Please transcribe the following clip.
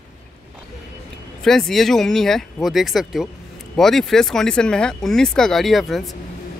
Friends ये जो omni है वो देख सकते हो, बहुत ही फ्रेश कंडीशन में है, 19 का गाड़ी है फ्रेंड्स।